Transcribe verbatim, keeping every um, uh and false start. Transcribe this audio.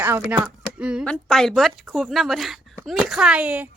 เอาพี่น้อง อืม มันไปเบิดคูบน้ำบ่ทันมันมีไข่